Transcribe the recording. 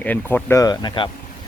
Encoder นะครับ